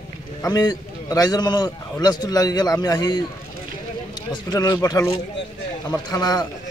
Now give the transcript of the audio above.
আমি ৰাইজৰ মানুহ হুলস্থুল লাগি গ'ল। আমি আহি হস্পিটেললৈ পঠালোঁ। আমাৰ থানা।